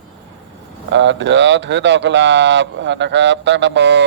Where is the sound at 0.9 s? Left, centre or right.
Right.